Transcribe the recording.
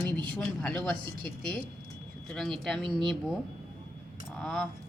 আমি ভীষণ ভালোবাসি খেতে, সুতরাং এটা আমি নেব। আহ।